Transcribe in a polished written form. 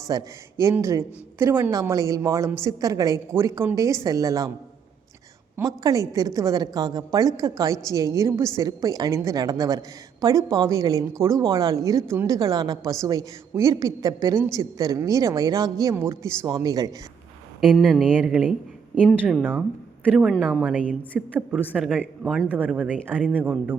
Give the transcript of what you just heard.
என்று திருவண்ணாமலையில் வாழும் சித்தர்களை கூறிக்கொண்டே செல்லலாம். மக்களை திருத்துவதற்காக பழுக்க காய்ச்சிய இரும்பு செருப்பை அணிந்து நடந்தவர். படுபாவிகளின் கொடுவாளால் இரு துண்டுகளான பசுவை உயிர்ப்பித்த பெருஞ்சித்தர் வீர வைராக்கிய மூர்த்தி சுவாமிகள். என்ன நேயர்களே, இன்று நாம் திருவண்ணாமலையில் சித்த புருஷர்கள் வாழ்ந்து வருவதை அறிந்து கொண்டோம்.